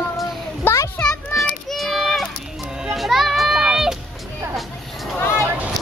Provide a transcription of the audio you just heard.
Bye, Chef Marky! Bye!